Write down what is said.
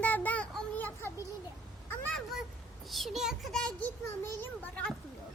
Ben onu yapabilirim. Ama bu şuraya kadar gitmemeliyim, bırakmıyorum.